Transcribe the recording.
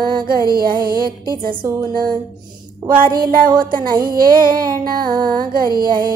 घरी आहे एकटीच सून. वारीला होत नाही येणं, घरी आहे.